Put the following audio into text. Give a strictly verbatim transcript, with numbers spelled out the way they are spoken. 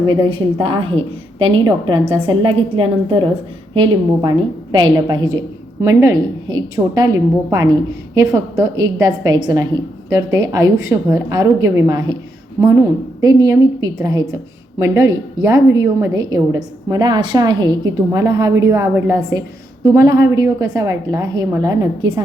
संवेदनशीलता आहे त्यांनी डॉक्टरांचा सल्ला घेतल्यानंतरच हे लिंबू पाणी प्यायलं पाहिजे. मंडळी, एक छोटा लिंबू पाणी हे फक्त एकदाच प्यायचं नाही, तर ते आयुष्यभर आरोग्य विमा आहे, म्हणून ते नियमित पित राहायचं. मंडळी, या व्हिडिओमध्ये एवढंच. मला आशा आहे की तुम्हाला हा व्हिडिओ आवडला असेल. तुम्हाला हा व्हिडिओ कसा वाटला हे मला नक्की सांगा.